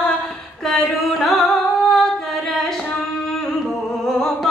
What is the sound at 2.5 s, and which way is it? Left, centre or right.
Singing, centre.